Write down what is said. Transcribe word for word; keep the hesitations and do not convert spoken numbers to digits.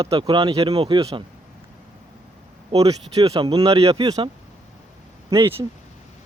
Da Kur'an-ı Kerim okuyorsam, oruç tutuyorsam, bunları yapıyorsam ne için?